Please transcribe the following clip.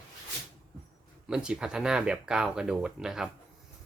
มันสิพัฒนาแบบก้าวกระโดดนะครับ